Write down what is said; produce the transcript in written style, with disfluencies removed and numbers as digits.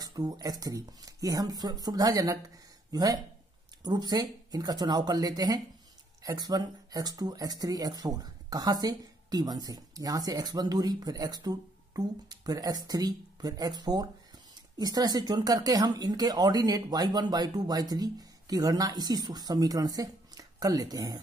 X2, X3, ये हम सुविधाजनक जो है रूप से इनका चुनाव कर लेते हैं। X1, X2, X3, X4 कहाँ से? T1 से। यहाँ से x1 दूरी, फिर x2 2, फिर x3, फिर x4, इस तरह से चुन करके हम इनके ordinate y1, y2, y3 की गणना इसी समीकरण से कर लेते हैं।